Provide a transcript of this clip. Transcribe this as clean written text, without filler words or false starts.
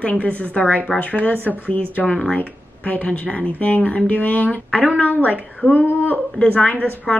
Think this is the right brush for this, so please don't like pay attention to anything I'm doing. I don't know like who designed this product.